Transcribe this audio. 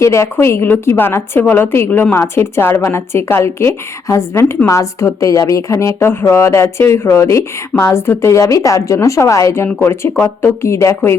দেখো এগুলো কি বানাচ্ছে বলো তো? এগুলো মাছের চার বানাচ্ছে। কালকে হাজব্যান্ড মাছ ধরতে যাবে, এখানে একটা হ্রদ আছে, ওই হ্রদে মাছ ধরতে যাবে, তার জন্য সব আয়োজন করছে। কত কি দেখো।